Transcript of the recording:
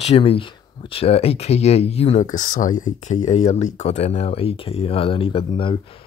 Jimmy, which aka Yuno Gasai, aka Elite God NL, aka I don't even know.